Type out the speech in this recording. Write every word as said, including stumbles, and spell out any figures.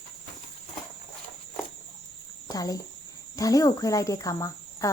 ဒါလေးဒါလေးကိုခွဲလိုက်တဲ့အခါမှာ။